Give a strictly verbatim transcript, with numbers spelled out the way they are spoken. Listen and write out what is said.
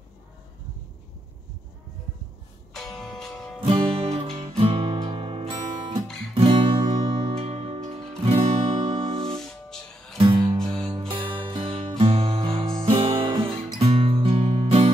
Jangan tanyakan perasaan.